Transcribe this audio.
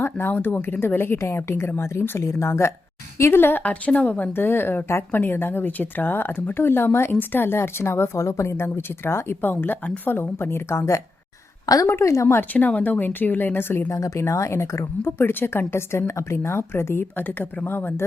நான் வந்து உங்ககிட்ட விலகிட்டேன் அப்படிங்கிற மாதிரியும் சொல்லியிருந்தாங்க. இதில் அர்ச்சனாவை வந்து டேக் பண்ணியிருந்தாங்க விசித்ரா. அது மட்டும் இல்லாமல் இன்ஸ்டால அர்ச்சனாவை ஃபாலோ பண்ணியிருந்தாங்க விசித்ரா. இப்போ அவங்கள அன்ஃபாலோவும் பண்ணியிருக்காங்க. அது மட்டும் இல்லாமல் அர்ச்சனா வந்து அவங்க இன்டர்வியூவில் என்ன சொல்லியிருந்தாங்க அப்படின்னா, எனக்கு ரொம்ப பிடிச்ச கண்டஸ்டன்ட் அப்படின்னா பிரதீப், அதுக்கப்புறமா வந்து